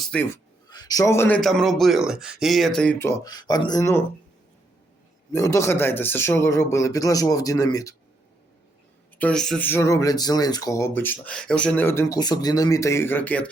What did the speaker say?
Що вони там робили? І це, і то. А, ну, догадайтеся, що робили? Підлажував динаміт. То, що роблять Зеленського обычно. Я вже не один кусок динаміта і ракет.